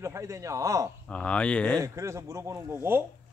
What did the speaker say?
해야 되냐. 아, 예. 네, 그래서 물어보는 거고.